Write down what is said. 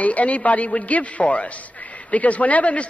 Anybody would give for us. Because whenever Mr.